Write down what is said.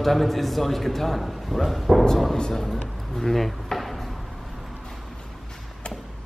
Damit ist es auch nicht getan, oder? Würdest du auch nicht sagen, ne? Nee.